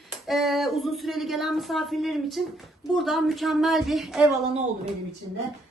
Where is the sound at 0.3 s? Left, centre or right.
Centre.